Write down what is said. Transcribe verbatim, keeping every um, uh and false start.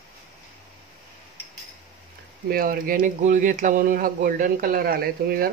मी organic गूळ घेतला म्हणून हा गोल्डन कलर आलाय. तुम्ही जर